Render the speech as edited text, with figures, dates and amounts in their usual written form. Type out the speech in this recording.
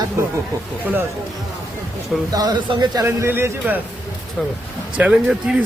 চলে আসো। তাদের সঙ্গে চ্যালেঞ্জ নিয়ে নিয়েছি, ব্যাস। চলো, চ্যালেঞ্জে 30।